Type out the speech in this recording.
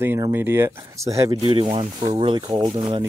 The intermediate, it's the heavy duty one for really cold, and then you